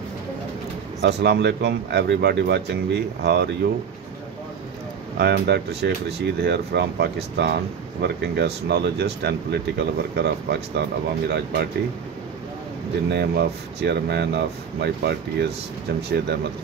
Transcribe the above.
Assalamu alaikum everybody watching me, how are you? I am Dr. Sheikh Rashid here from Pakistan, working as sinologist and political worker of Pakistan Awami Raj Party. The name of chairman of my party is Jamshed Ahmed.